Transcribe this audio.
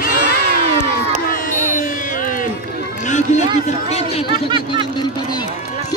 Lagi-lagi terkecoh penjaga gawang daripada.